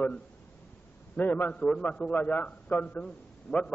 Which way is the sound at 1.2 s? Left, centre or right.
Left.